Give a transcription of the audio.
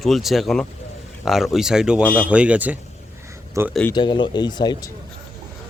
চলছে এখনও, আর ওই সাইডেও বাঁধা হয়ে গেছে। তো এইটা গেল এই সাইড।